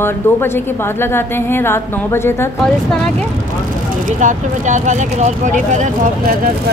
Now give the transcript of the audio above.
और 2 बजे के बाद लगाते हैं रात 9 बजे तक। और इस तरह के ये 750 वाले क्रॉस बॉडी पर है, सॉफ्ट लेदर पर।